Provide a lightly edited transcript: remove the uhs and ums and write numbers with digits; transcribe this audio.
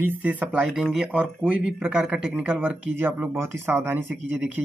से सप्लाई देंगे। और कोई भी प्रकार का टेक्निकल वर्क कीजिए आप लोग बहुत ही सावधानी से कीजिए। देखिए।